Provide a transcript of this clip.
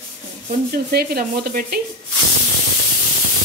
కొంచెం సేపు ఇలా మూత పెట్టి.